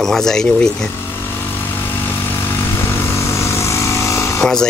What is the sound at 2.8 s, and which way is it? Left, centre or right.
Vehicle, left.